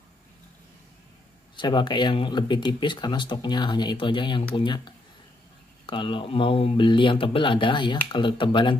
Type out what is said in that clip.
Saya pakai yang lebih tipis karena stoknya hanya itu aja yang punya. Kalau mau beli yang tebal ada ya, kalau tebalan.